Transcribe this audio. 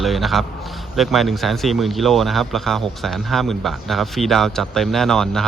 เลยนะครับ เลขไมล์140,000กิโลนะครับ ราคา 650,000 บาทนะครับ ฟรีดาวน์จัดเต็มแน่นอนนะครับ